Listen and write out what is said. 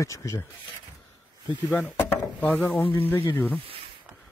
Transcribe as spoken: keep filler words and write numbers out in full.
Çıkacak. Peki ben bazen on günde geliyorum.